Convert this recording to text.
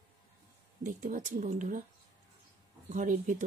দেখতে পাচ্ছেন বন্ধুরা, ঘরের ভেতর।